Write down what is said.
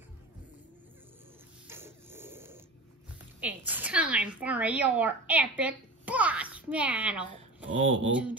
It's time for your epic boss battle. Oh,